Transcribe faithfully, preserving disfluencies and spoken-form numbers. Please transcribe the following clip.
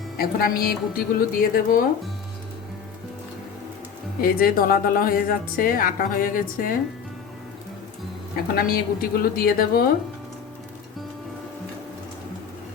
এখন আমি এই গুটিগুলো দিয়ে দেব। এই যে দলা দলা হয়ে যাচ্ছে, আটা হয়ে গেছে। এখন আমি এই গুটিগুলো দিয়ে দেব।